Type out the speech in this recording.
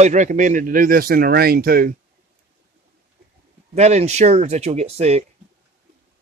Always recommended to do this in the rain too. That ensures that you'll get sick.